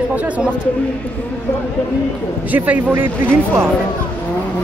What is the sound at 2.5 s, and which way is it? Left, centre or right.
Speech, right.